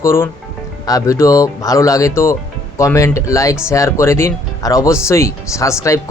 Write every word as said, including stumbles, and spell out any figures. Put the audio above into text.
করুন। আর ভিডিও ভালো লাগে তো comment, like, share করে দিন, আর অবশ্যই সাবস্ক্রাইব।